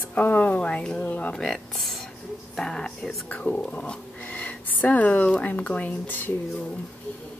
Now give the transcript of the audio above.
Oh, I love it. That is cool. So I'm going to